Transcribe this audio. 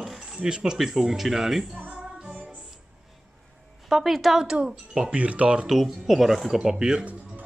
És most mit fogunk csinálni? Papírtartó. Papírtartó. Hova rakjuk a papírt?